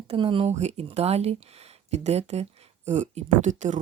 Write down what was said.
На ноги і далі підете і будете.